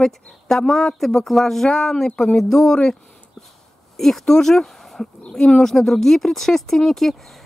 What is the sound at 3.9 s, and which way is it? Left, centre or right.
A woman's voice, centre.